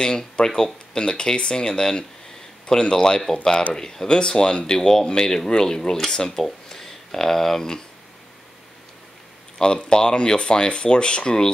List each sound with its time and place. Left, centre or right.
0.0 s speech: centre
9.6 s speech: left